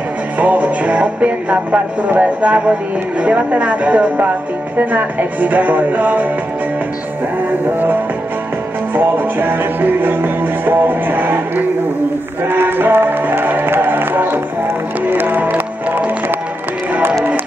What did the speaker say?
Opět na parkourové závody 19. 5. Cena Equid Boys. Stand up for the champions, for the champions, stand up for the champions, for the champions.